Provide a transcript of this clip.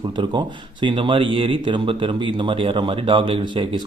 கொடுத்துருக்கோம். ஸோ இந்த மாதிரி ஏறி திரும்ப திரும்ப இந்த மாதிரி ஏற மாதிரி talk leg stair case.